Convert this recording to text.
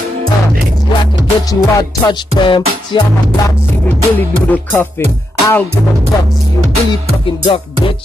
See, I can get you all touched, fam. See, on my block, see, we really do the cuffing. I don't give a fuck, see, you really fucking duck, bitch.